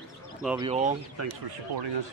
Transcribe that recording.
Love you all. Thanks for supporting us.